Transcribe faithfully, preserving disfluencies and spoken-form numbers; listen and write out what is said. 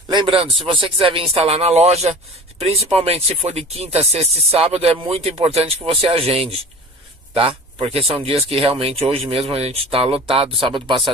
Lembrando, se você quiser vir instalar na loja, principalmente se for de quinta, sexta e sábado, é muito importante que você agende, tá? Porque são dias que realmente hoje mesmo a gente está lotado. Sábado passado.